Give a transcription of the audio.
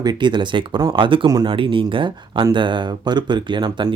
வெட்டி இதில் சேர்க்க போகிறோம். அதுக்கு முன்னாடி நீங்கள் அந்த பருப்பு இருக்கு இல்லையா, நம்ம தண்ணி.